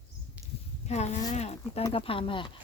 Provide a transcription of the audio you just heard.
ค่ะพี่ต้อยก็พามา